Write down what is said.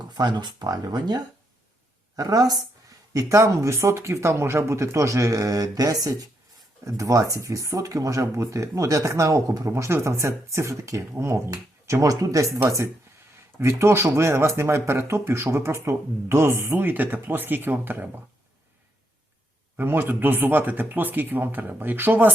Файного спалювання. Раз. І там відсотків там може бути теж 10-20% може бути. Ну, я так на око беру, можливо, там це цифри такі умовні. Чи може тут 10-20. Від того, що у вас немає перетопів, що ви просто дозуєте тепло, скільки вам треба. Ви можете дозувати тепло, скільки вам треба. Якщо у вас